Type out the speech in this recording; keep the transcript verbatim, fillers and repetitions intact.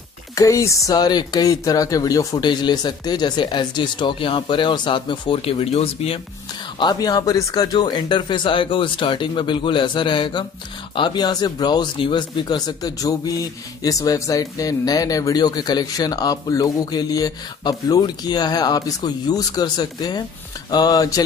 कई सारे कई तरह के वीडियो फुटेज ले सकते हैं, जैसे H D stock यहाँ पर है और साथ में फोर के वीडियोस भी हैं। आप यहाँ पर इसका जो इंटरफेस आएगा वो स्टार्टिंग में बिल्कुल ऐसा रहेगा। आप यहाँ से ब्राउज न्यूएस्ट भी कर सकते हैं। जो भी इस वेबसाइट ने नए नए वीडियो के कलेक्शन आप लोगों के लिए अपलोड किया है आप इसको यूज कर सकते हैं। चलिए।